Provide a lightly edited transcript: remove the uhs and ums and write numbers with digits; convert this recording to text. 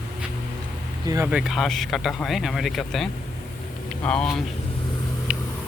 কীভাবে ঘাস কাটা হয় আমেরিকাতে।